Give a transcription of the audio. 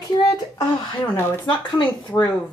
Accurate? Oh, I don't know. It's not coming through.